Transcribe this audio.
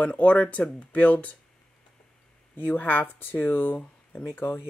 In order to build, you have to, let me go here.